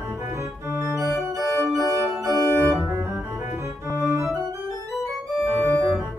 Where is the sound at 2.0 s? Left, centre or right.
Right.